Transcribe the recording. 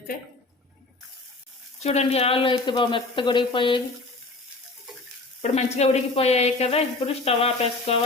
చూడండి, ఆలు అయితే బాగా మెత్తగా ఉడికిపోయేది. ఇప్పుడు మంచిగా ఉడికిపోయాయి కదా. ఇప్పుడు స్టవ్ ఆపేసుకోవాలి.